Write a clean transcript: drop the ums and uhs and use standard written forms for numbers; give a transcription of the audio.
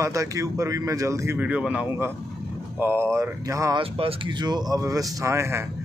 माता के ऊपर भी मैं जल्द ही वीडियो बनाऊंगा। और यहाँ आसपास की जो अव्यवस्थाएं हैं।